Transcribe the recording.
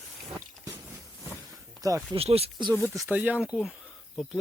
Так, прийшлось зробити стоянку.